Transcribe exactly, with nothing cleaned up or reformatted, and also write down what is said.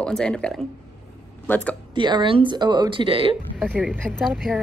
What ones I end up getting. Let's go. The errands O O T D. Okay, we picked out a pair.